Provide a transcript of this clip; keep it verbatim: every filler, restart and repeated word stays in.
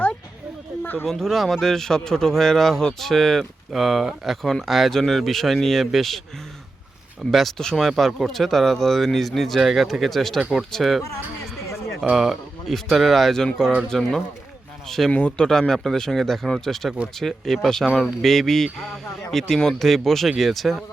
তো বন্ধুরা, আমাদের সব ছোট ভাইয়েরা হচ্ছে এখন আয়োজনের বিষয় নিয়ে বেশ ব্যস্ত সময় পার করছে। তারা তাদের নিজ নিজ জায়গা থেকে চেষ্টা করছে ইফতারের আয়োজন করার জন্য। সেই মুহূর্তটা আমি আপনাদের সঙ্গে দেখানোর চেষ্টা করছি। এই পাশে আমার বেবি ইতিমধ্যেই বসে গিয়েছে।